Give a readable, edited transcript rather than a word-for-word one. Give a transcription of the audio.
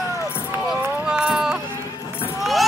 Wow.